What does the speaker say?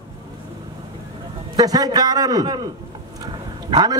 त्यसै कारण। हामीले।